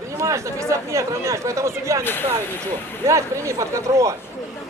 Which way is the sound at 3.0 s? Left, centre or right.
Right.